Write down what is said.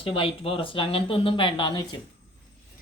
White forest അങ്ങനത്തെ ഒന്നും വേണ്ടാന്ന് വെച്ചു.